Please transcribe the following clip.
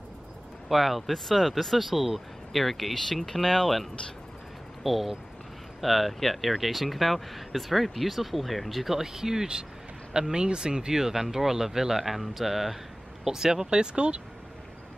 Wow, this little irrigation canal irrigation canal is very beautiful here, and you've got a huge, amazing view of Andorra la Vella and what's the other place called?